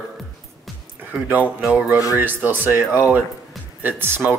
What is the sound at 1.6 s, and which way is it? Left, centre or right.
Music, centre.